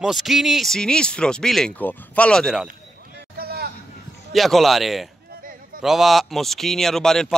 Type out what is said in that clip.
Moschini, sinistro, Sbilenco, fallo laterale. Iacolare, prova Moschini a rubare il pallone.